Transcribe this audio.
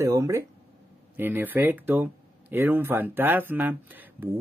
Hombre? En efecto, era un fantasma.